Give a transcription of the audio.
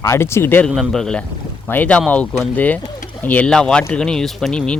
அடிச்சுக்கிட்டே இருக்கு நண்பர்களே. மைதா மாவுக்கு வந்து நீங்கள் எல்லா வாட்டருக்கனையும் யூஸ் பண்ணி மீன்.